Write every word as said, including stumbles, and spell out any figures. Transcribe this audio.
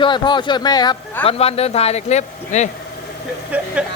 ช่วยพ่อช่วยแม่ครับ วันวันๆเดินถ่ายแต่คลิปนี่